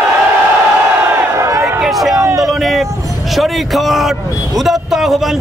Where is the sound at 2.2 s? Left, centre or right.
Right.